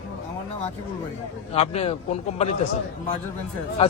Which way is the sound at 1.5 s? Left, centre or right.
Centre.